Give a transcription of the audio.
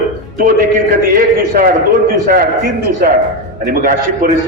तो देखील कधी एक दिवसाआड, 2 दिवसाआड, 3 दिवसाआड आणि मग अशी परिस्थिती.